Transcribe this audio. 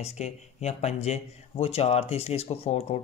इसके या पंजे वो चार थे, इसलिए इसको फोर टोड।